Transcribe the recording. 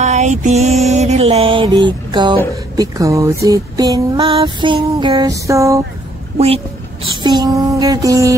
I did let it go? Because it bit my finger so. Which finger did